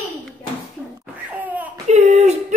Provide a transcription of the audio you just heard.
Is.